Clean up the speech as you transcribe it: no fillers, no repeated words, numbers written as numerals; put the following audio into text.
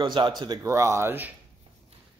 Goes out to the garage.